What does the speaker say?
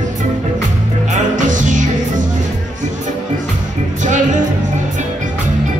And the streets.